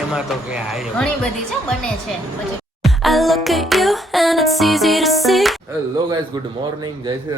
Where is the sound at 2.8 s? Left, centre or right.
Centre.